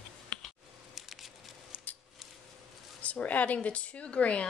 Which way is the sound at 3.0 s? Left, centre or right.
Left.